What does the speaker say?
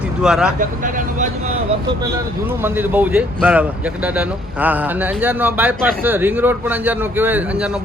દ્વારા. જગદાદાનું બાજુમાં વર્ષો પહેલા જૂનું મંદિર બહુ છે. જગદાદાનું. હા હા અને અંજારનો bypass ring road પણ અંજારનો કહેવાય, અંજારનો.